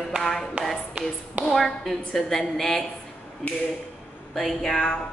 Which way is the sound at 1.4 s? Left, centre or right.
Centre.